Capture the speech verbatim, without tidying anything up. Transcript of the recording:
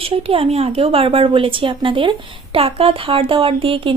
বিষয়টি আমি আগেও বারবার বলেছি আপনাদের, টাকা ধার দেওয়ার দিয়ে কিন্তু।